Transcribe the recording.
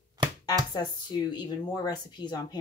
Access to even more recipes on